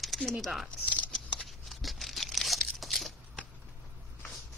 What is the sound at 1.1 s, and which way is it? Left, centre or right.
Scissors, centre.